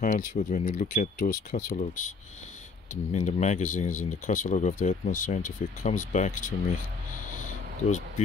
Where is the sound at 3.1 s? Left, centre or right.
Left.